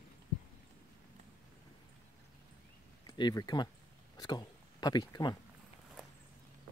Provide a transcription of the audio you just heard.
Avery, come on. Let's go. Puppy, come on.